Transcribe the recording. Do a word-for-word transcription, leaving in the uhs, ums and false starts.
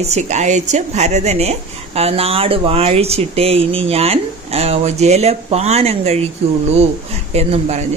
അയച്ച് ഭരതനെ നാട് വാഴിച്ചിട്ടേ ഇനി ഞാൻ ജലപാനം കഴിക്കുള്ളൂ എന്നും പറഞ്ഞ്.